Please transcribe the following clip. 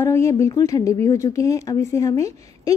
और ये बिल्कुल ठंडे भी हो चुके हैं। अब इसे हमें एक